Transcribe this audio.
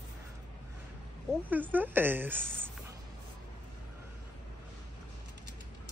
What is this?